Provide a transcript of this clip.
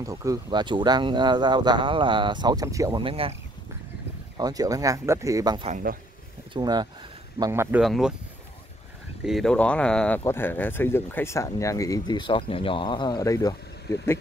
Thổ cư và chủ đang giao giá là 600 triệu một mét ngang. 600 triệu mét ngang, đất thì bằng phẳng rồi, nói chung là bằng mặt đường luôn. Thì đâu đó là có thể xây dựng khách sạn, nhà nghỉ, resort nhỏ nhỏ ở đây được. Diện tích.